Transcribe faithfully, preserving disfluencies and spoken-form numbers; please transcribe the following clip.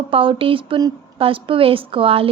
పావు tea spoon పసుపు వేసుకోవాలి.